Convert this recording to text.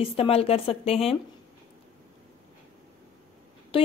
इस्तेमाल कर सकते हैं। तो।